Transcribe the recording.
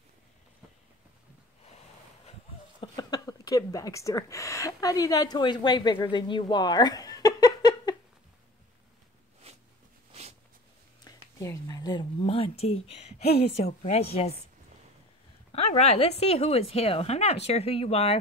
Look at Baxter. Honey, that toy's way bigger than you are. There's my little Monty. He is so precious. All right, let's see who is who. I'm not sure who you are.